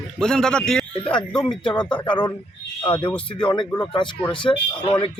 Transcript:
বলছিলাম দাদা, এটা একদম মিথ্যা কথা, কারণ দেবশ্রীদি অনেকগুলো কাজ করেছে, আরও অনেক।